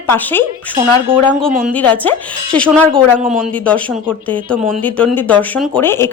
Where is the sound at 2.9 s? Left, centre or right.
Right.